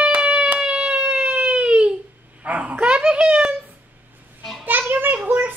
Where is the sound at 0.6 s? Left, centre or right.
Right.